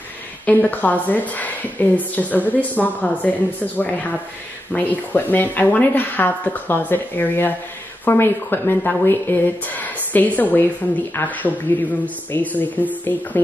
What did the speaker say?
In the closet is just a really small closet, and this is where I have my equipment. I wanted to have the closet area for my equipment. That way it stays away from the actual beauty room space so they can stay clean.